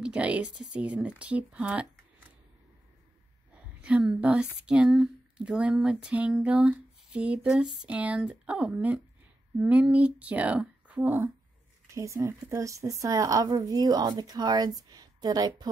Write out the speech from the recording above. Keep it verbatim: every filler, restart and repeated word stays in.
You got used to season the teapot. Combusken, Glimwood Tangle, Phoebus, and oh, Mimikyu. Cool. Okay, so I'm gonna put those to the side. I'll review all the cards that I pulled.